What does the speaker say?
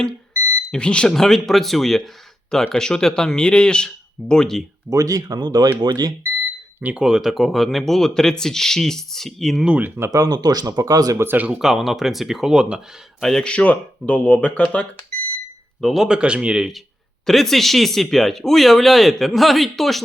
Він ще навіть працює. Так, а що ти там міряєш? Body. Body, а ну давай body. Ніколи такого не було. 36,0. Напевно, точно показує, бо це ж рука, вона, в принципі, холодна. А якщо до лобика так? До лобика ж міряють. 36,5. Уявляєте? Навіть точно.